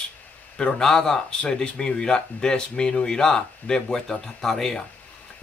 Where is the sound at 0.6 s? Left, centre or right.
Centre.